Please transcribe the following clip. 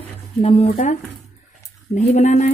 ना मोटा नहीं बनाना है।